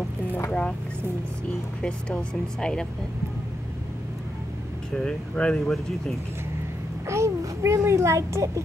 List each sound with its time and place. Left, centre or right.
0.5 s vehicle: centre
1.8 s speech: centre
4.9 s speech: centre
7.1 s a child's voice: right